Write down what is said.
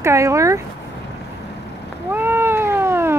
Skylar. Wow.